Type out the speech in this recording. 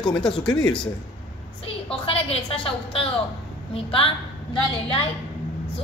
Comentar, suscribirse. Sí, ojalá que les haya gustado mi pan. Dale like.